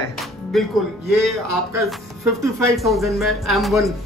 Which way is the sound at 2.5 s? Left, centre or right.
Centre.